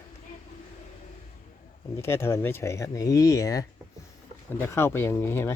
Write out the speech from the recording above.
อันนี้แค่ turn ไว้เฉยครับนี่ฮะ มันจะเข้าไปอย่างนี้เห็นไหม